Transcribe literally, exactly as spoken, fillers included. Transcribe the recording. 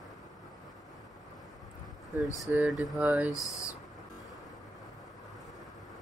फिर से डिवाइस।